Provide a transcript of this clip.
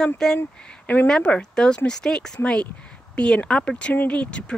Something. And remember, those mistakes might be an opportunity to